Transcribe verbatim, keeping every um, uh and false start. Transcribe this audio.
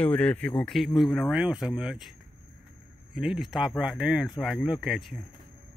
Over there if you're gonna keep moving around so much. You need to stop right there so I can look at you.